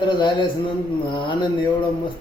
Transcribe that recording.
झाल्यास नंतर आनंद एवढा मस्त.